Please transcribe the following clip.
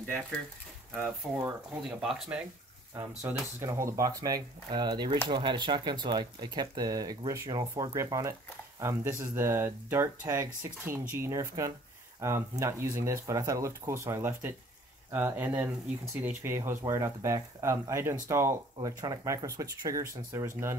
Adapter for holding a box mag. So this is going to hold a box mag. The original had a shotgun, so I kept the original foregrip on it. This is the Dart Tag 16G Nerf gun. Not using this, but I thought it looked cool, so I left it. And then you can see the HPA hose wired out the back. I had to install electronic micro switch trigger since there was none.